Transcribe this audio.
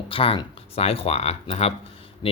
ข้างซ้ายขวานะครับ